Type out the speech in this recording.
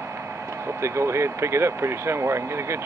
Hope they go ahead and pick it up pretty soon where I can get a good